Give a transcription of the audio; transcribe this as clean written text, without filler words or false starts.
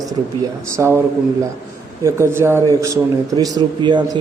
રૂપિયા. સાવરકુંડલા 1130 રૂપિયાથી.